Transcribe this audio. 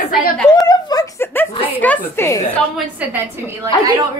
Said that. Who the fuck said that's disgusting. Someone said that to me. Like, I don't.